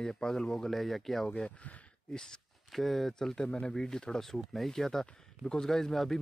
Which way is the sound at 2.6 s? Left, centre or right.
Centre.